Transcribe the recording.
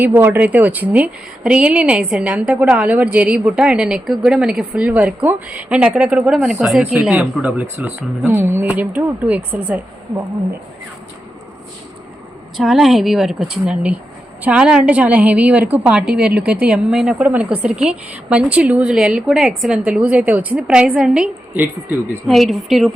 Border అయితే వచ్చింది. Really nice అండి. అంతా కూడా ఆల్ ఓవర్ జరీ బుట్ట అండ్ నెక్ కూడా మనకి full work and అక్కడక్కడ కూడా మనకి వచ్చేసరికి ఇలా M to XXL వస్తుంది madam. Medium to 2XL size బాగుంది. చాలా హెవీ వర్క్ వచ్చిందండి. చాలా అంటే చాలా heavy work. Party wear look అయితే ఎం అయినా కూడా మనకి వచ్చరికి మంచి లూజ్, ఎల్ కూడా ఎక్సెల్ అంత లూజ్ అయితే వచ్చింది. ప్రైస్ అండి? ₹850. 850.